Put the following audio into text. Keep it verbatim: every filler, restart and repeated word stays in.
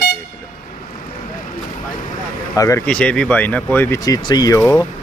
देख लो, अगर किसी भी भाई ने कोई भी चीज़ चाहिए हो।